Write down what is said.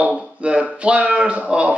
The Flowers of